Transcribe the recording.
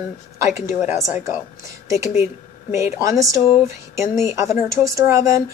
I can do it as I go. They can be made on the stove, in the oven or toaster oven.